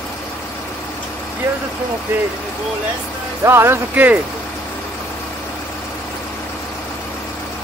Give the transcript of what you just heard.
Hier ist es schon okay. Wenn du so lässt, Ja, das ist okay.